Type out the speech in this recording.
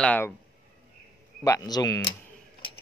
Là bạn dùng.